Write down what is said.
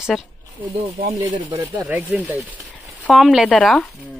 Sir? ಇದು form leather ಬರುತ್ತೆ, rexine type. Form ಲೆದರಾ?